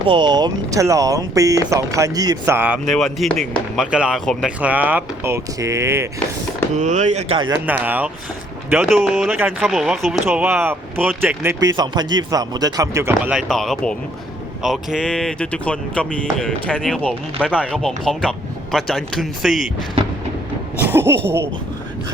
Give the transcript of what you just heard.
ผมฉลองปี 2023 ในวันที่ 1 มกราคมนะครับ โอเค เฮ้ย อากาศหนาว เดี๋ยวดูแล้วกันครับผมว่าคุณผู้ชมว่าโปรเจกต์ในปี 2023 ผมจะทำเกี่ยวกับอะไรต่อครับผม โอเค ทุกๆคนก็มีแค่นี้ครับผมบ๊ายบายครับผมพร้อมกับประจันครึ่งซีก โอ้โห。